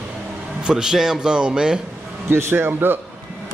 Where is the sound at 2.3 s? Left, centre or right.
Right.